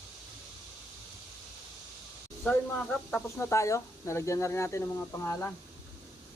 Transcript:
So yun mga kap, tapos na tayo. Nalagyan na rin natin ng mga pangalan.